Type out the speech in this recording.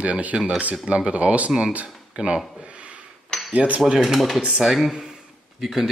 Der nicht hin, da ist die Lampe draußen und genau. Jetzt wollte ich euch nur mal kurz zeigen, wie könnt